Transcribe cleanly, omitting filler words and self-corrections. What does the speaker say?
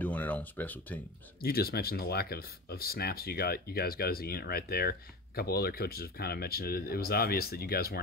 Doing it on special teams. You just mentioned the lack of snaps you guys got as a unit right there. A couple other coaches have kind of mentioned it. It was obvious that you guys weren't